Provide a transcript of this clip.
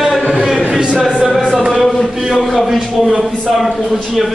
Pisze SMS-a do Jolki, ty Jolka, wyjdź po mnie, odpisała mi po godzinie.